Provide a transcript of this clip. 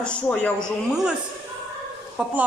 Хорошо, я уже умылась. Поплавала.